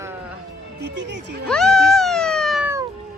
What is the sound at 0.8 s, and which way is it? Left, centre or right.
Speech, right.